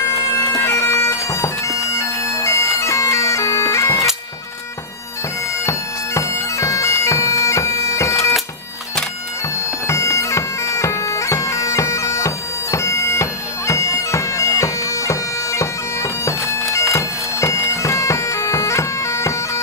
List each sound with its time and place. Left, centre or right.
0.0 s bagpipes: left
5.7 s bagpipes: left
9.8 s bagpipes: left